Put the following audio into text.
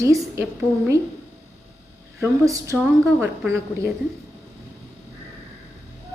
எப்போவுமே ரொம்ப ஸ்ட்ராங்காக ஒர்க் பண்ணக்கூடியது.